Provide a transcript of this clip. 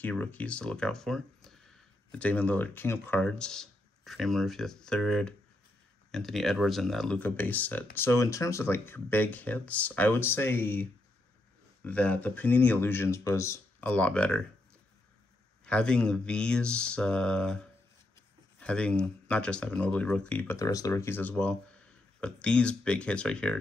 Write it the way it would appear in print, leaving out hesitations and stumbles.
Key rookies to look out for. The Damian Lillard, King of Cards, Trey Murphy III, Anthony Edwards, and that Luka base set. So in terms of like big hits, I would say that the Panini Illusions was a lot better. Having these, having not just Evan Mobley rookie, but the rest of the rookies as well. But these big hits right here.